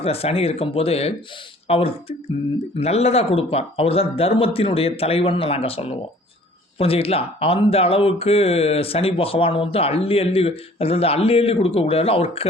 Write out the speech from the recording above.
சனி இருக்கும்போது அவர் நல்லதாக கொடுப்பார். அவர் தான் தர்மத்தினுடைய தலைவன் நாங்கள் சொல்லுவோம். புரிஞ்சுக்கிட்டா? அந்த அளவுக்கு சனி பகவான் வந்து அள்ளி அள்ளி, அதாவது அள்ளி அள்ளி கொடுக்கக்கூடாது. அவர்.